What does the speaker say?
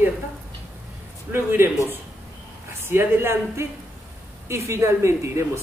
Luego iremos hacia adelante y finalmente iremos.